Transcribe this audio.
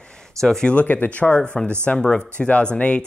So if you look at the chart from December of 2008